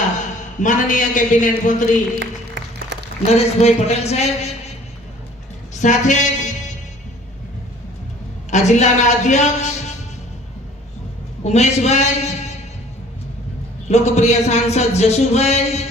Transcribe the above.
માનનીય કેબિનેટ મંત્રી નરેશભાઈ પટેલ સાહેબ, સાથે આ જિલ્લાના અધ્યક્ષ ઉમેશભાઈ, લોકપ્રિય સાંસદ જશુભાઈ.